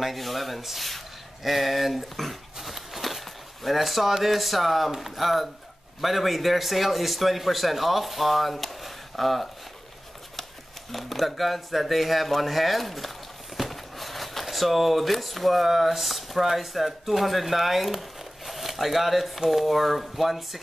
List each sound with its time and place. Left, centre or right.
0.0 s a sound: centre
3.6 s speech: centre
10.9 s speech: centre